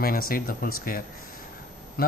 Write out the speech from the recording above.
Minus 8 the whole square. Now